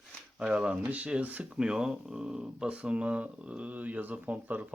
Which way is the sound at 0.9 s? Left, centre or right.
Right.